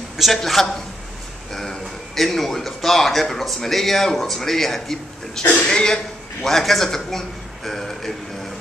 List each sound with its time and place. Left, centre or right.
0.2 s a man's voice: centre
6.4 s a man's voice: centre